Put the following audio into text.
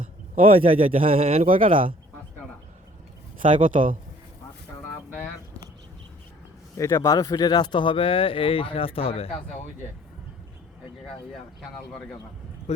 ও আচ্ছা আচ্ছা আচ্ছা, হ্যাঁ হ্যাঁ, কয় কাটা? 5 কাটা। চাই কত? 5 কাটা আপনার। এটা 12 ফিটের রাস্তা হবে, এই রাস্তা হবে। ওই যে ক্যানাল বার গেছে।